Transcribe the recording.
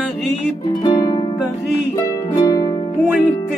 بغيب بغيب وانت.